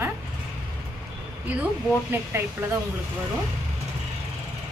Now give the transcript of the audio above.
இதுவும் boat neck டைப்பில் தான் உங்களுக்கு வரும்.